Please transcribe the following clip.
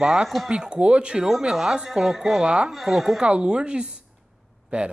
Baco, picou, tirou o melaço, colocou lá, colocou com a Lourdes. Pera.